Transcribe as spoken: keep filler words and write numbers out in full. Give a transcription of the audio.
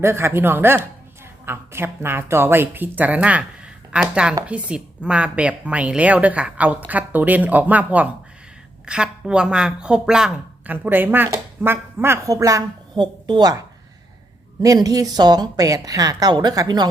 เด้อค่ะพี่น้องเด้อ เอาแคปหน้าจอไว้พิจารณา อาจารย์พิสิทธิ์มาแบบใหม่แล้วเด้อค่ะ เอาคัดตัวเด่นออกมาพร้อม คัดตัวมาครบล่างคันผู้ใดมากมากมากครบล่างหกตัว เน้นที่สองแปดห้าเก้าเด้อค่ะพี่น้อง